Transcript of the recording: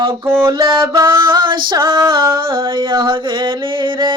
কুলে বাসাইয়া গেলি রে।